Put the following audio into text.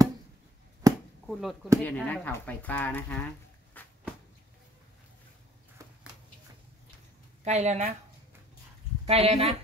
ขูดโลด ขูด เรียนให้นางเฒ่าไปป่านะคะ ใกล้แล้วนะ ใกล้แล้วนะ